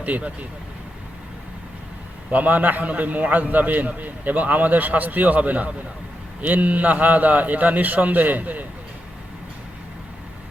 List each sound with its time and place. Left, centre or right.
0.0 s speech: right
2.3 s a man's voice: right